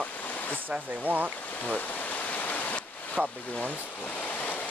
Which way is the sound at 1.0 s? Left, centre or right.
Right.